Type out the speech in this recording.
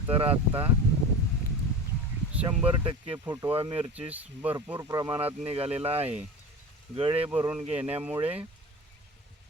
तर आत्ता 100% फुटवा मिरचीस भरपूर प्रमाणात निघालेला आहे. गळे भरून घेण्यामुळे.